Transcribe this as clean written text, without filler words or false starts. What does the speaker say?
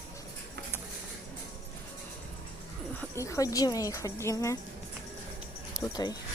I chodzimy, i chodzimy. Tutaj.